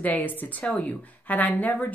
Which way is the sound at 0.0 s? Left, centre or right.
Left.